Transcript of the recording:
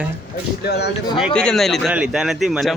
તે કેમ નહીં લીધા? લીધા નથી મને.